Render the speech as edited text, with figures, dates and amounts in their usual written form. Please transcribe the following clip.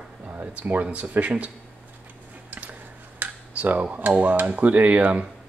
It's more than sufficient. So I'll include a